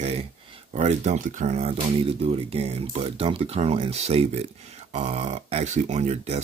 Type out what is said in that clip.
Okay, I already dumped the kernel. I don't need to do it again, but dump the kernel and save it actually on your desktop.